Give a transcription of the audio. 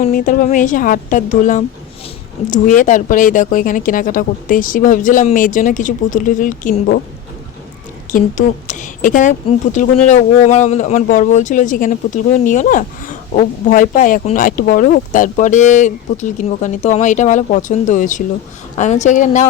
নিয়ে তারপর আমি এসে হাতটা ধুলাম, ধুয়ে তারপরে এই দেখো এখানে কেনাকাটা করতে এসেছি। ভাবছিলাম মেয়ের জন্য কিছু পুতুল টুতুল কিনবো, কিন্তু এখানে পুতুলগুলো ও আমার আমার বর বলছিলো যে এখানে পুতুলগুলো নিও না, ও ভয় পায়, এখন একটু বড় হোক তারপরে পুতুল কিনবো কেন। তো আমার এটা ভালো পছন্দ হয়েছিল, আমি বলছি এটা নাও।